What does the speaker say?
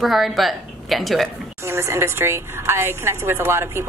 Hard, but getting to it. In this industry, I connected with a lot of people.